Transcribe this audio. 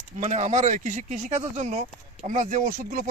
মানে আমার কৃষিকাজের জন্য আমরা যে ওষুধগুলো।